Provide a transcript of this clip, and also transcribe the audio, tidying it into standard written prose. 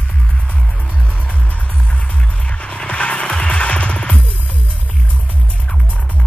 (no speech)